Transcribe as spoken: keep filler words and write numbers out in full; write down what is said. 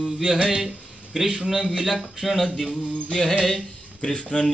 है, कृष्ण विलक्षण दिव्य है, कृष्ण।